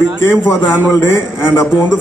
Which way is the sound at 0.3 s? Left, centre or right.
Left.